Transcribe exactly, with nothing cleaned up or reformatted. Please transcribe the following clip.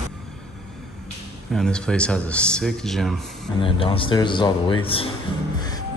And this place has a sick gym. And then downstairs is all the weights.